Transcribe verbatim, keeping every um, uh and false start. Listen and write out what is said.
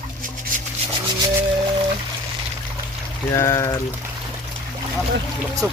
Yan. Luksok.